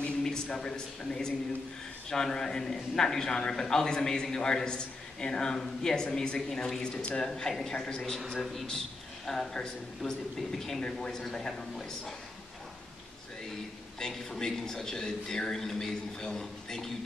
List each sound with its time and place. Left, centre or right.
0.2 s a man's voice: centre
13.9 s a man's voice: centre